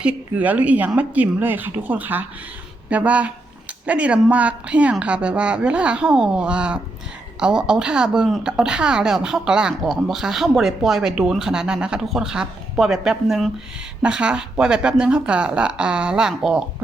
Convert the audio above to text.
พริกเกลือหรืออิหยังมาจิ้มเลยค่ะ ทุกคนค่ะ แบบว่า และนี่ละมักแฮงค่ะ แบบว่าเวลาเรา เอาทาเบิ่งเอาทาแล้วเราก็ล้างออกแม่นบ่คะเราบ่ได้ปล่อยไว้โดนขนาดนั้นนะคะ ทุกคนคะปล่อยไว้แป๊บหนึ่งนะคะ ปล่อยไว้แป๊บหนึ่งเราก็ล้างออก